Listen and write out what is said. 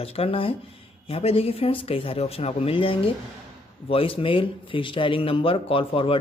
Search करना है। यहाँ पे देखिए फ्रेंड्स, कई सारे ऑप्शन आपको मिल जाएंगे, voice mail, fix dialling number, call forward।